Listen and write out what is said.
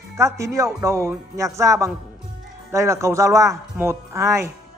Các tín hiệu đầu nhạc ra bằng đây là cầu ra loa 1 2.